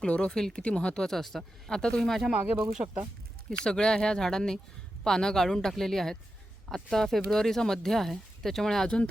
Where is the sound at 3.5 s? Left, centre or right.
Centre.